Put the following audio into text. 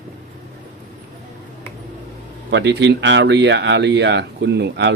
ปฏิทินอาเรียอาเรีย คุณหนูอา